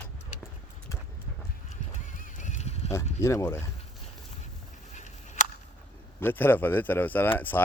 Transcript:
Heh, yine mi oraya? Ne tarafa, ne tarafa? Sana sağ.